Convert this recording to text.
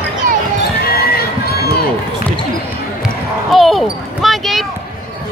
No, sticky. Oh, come on, Gabe.